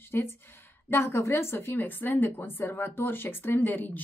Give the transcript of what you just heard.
Știți? Dacă vrem să fim extrem de conservatori și extrem de rigizi,